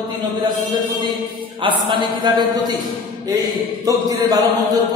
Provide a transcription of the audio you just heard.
প্রতি, নবী রাসূলদের প্রতি, আসমানি কিতাবের প্রতি, এই তকদিরের ভালো মন্দের।